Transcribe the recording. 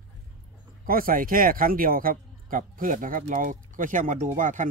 ก็ใส่แค่ครั้งเดียวครับกับพืชนะครับ เราก็แค่มาดูว่าท่าน